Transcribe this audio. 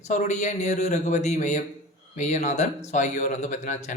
So அவருடைய Nehru, Raghupathi, Meyyanathan so ஆகியோர் வந்து பார்த்தீங்கன்னா.